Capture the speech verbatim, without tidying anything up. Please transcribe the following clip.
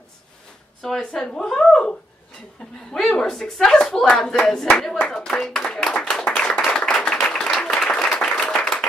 So I said, woohoo! We were successful at this, and it was a big deal.